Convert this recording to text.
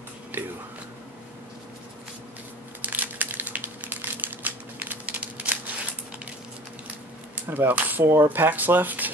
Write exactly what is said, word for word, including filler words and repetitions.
Do. Got about four packs left.